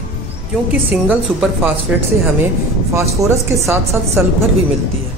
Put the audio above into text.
क्योंकि single super phosphate से हमें फास्फोरस के साथ साथ सल्फर भी मिलती है।